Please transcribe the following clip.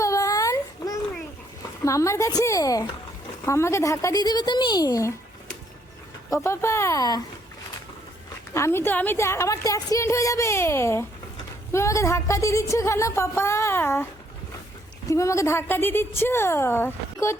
বাবান? মাম্মার কাছে। মাম্মাকে ধাক্কা দিয়ে দেবে তুমি? ও পাপা, আমি তো আমার তো অ্যাক্সিডেন্ট হয়ে যাবে। তুমি আমাকে ধাক্কা দিয়ে দিচ্ছ কেন পাপা? তুমি আমাকে ধাক্কা দিয়ে দিচ্ছ।